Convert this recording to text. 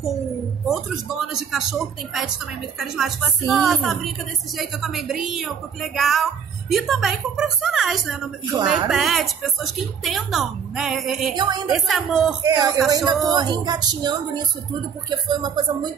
Com outros donos de cachorro que tem pets também muito carismáticos. Assim, nossa, brinca desse jeito, eu também brinco, que legal. E também com profissionais, né? No meio pet, pessoas que entendam, né? Esse amor. Eu ainda tô engatinhando nisso tudo, porque foi uma coisa muito